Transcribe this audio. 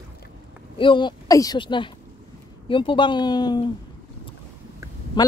Yung, ay sus na. Yung po bang